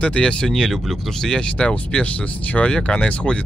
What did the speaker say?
Это я все не люблю, потому что я считаю, успешность человека, она исходит